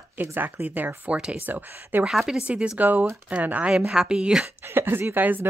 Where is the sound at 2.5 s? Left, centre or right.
Centre.